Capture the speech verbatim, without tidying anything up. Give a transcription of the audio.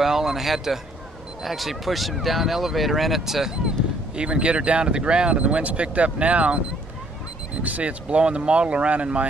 Well, and I had to actually push some down elevator in it to even get her down to the ground, and the wind's picked up now. You can see it's blowing the model around in my